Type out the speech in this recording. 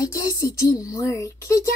I guess it didn't work. The